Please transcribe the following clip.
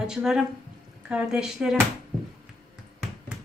Bacılarım, kardeşlerim.